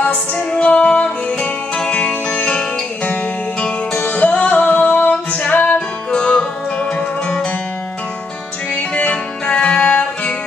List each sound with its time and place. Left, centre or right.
0.0 s music: left
4.0 s music: left
8.9 s music: left